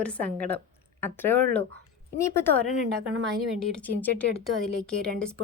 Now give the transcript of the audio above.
ഒരു സങ്കടം, അത്രേ ഉള്ളൂ. ഇനിയിപ്പോൾ തോരൻ ഉണ്ടാക്കണം. അതിന് വേണ്ടി ഒരു ചീനച്ചട്ടി എടുത്തു. അതിലേക്ക് 2 സ്പൂൺ.